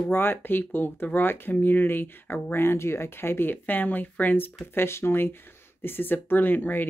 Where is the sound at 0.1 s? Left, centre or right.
Left.